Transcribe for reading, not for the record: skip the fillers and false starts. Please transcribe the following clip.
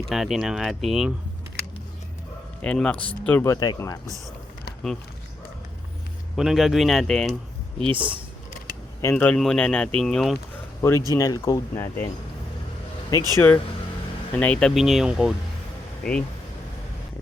Natin ang ating NMAX Turbo Tech Max. Unang gagawin natin is enroll muna natin yung original code natin. Make sure na naitabi nyo yung code. Okay?